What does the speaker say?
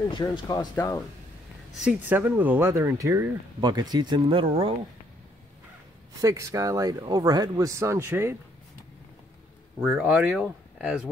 Insurance costs down. Seat 7 with a leather interior, bucket seats in the middle row, thick skylight overhead with sunshade, rear audio as